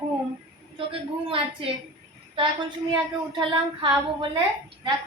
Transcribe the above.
ঘুম, চোখে ঘুম আছে। তো এখন সুমিয়াকে উঠালাম খাওয়াবো বলে। দেখো।